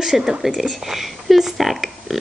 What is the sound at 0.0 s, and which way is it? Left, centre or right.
Speech, centre.